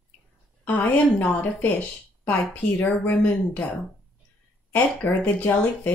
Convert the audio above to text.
I Am Not a Fish by Peter Raimundo. Edgar the jellyfish.